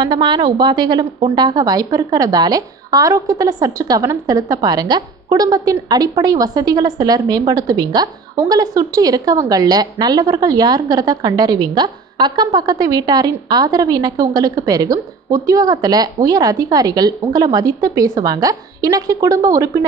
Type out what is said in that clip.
சம்பந்தமான உபாதைகளும் உண்டாக வாய்ப்பு இருக்கிறதாலே ஆரோக்கியத்தில் சற்று கவனம் செலுத்த பாருங்க. குடும்பத்தின் அடிப்படை வசதிகளை சிலர் மேம்படுத்துவீங்க. உங்களை சுற்றி இருக்கவங்கள நல்லவர்கள் யாருங்கிறத கண்டறிவீங்க. அக்கம் பக்கத்து வீட்டாரின் ஆதரவு இன்னைக்கு உங்களுக்கு பெருகும். உத்தியோகத்தில் உயர் அதிகாரிகள் உங்களை மதித்து பேசுவாங்க. இன்னைக்கு குடும்ப உறுப்பினர்.